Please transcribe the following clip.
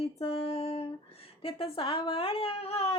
त्यात सावळ्या.